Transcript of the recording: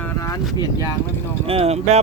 ร้านเปลี่ยนยางนะพี่น้อง เออแบบ